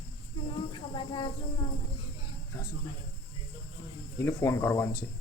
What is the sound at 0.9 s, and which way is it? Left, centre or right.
Cricket, left.